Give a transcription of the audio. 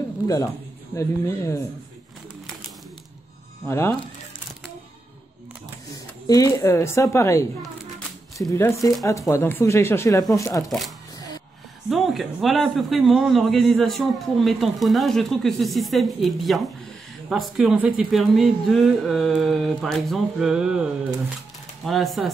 Ouh là là, l'allumer. Voilà. Et ça, pareil. Celui-là, c'est A3. Donc, il faut que j'aille chercher la planche A3. Donc, voilà à peu près mon organisation pour mes tamponnages. Je trouve que ce système est bien parce qu'en fait, il permet de, par exemple, voilà, ça.